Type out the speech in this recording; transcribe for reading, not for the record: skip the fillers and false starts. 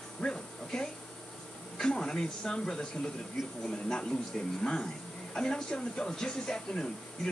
Really, okay? Come on, I mean, some brothers can look at a beautiful woman and not lose their mind. I mean, I was telling the fellas just this afternoon, you